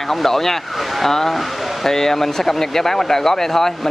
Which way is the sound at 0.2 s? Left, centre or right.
Centre.